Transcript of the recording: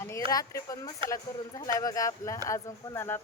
आणि रात्री पण मसाला करून झालाय बघा आपला. अजून कोणाला.